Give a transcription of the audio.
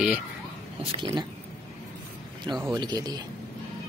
ये उसकी ना होल के लिए।